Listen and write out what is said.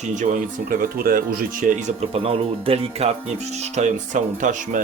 Niedziałającą klawiaturę, użycie izopropanolu, delikatnie przeczyszczając całą taśmę.